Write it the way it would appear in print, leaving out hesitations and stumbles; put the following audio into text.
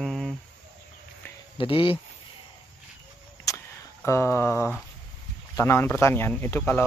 Jadi tanaman pertanian itu kalau